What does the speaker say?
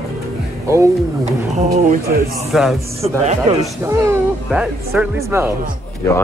Oh, it's a tobacco smell. That certainly smells. Yo,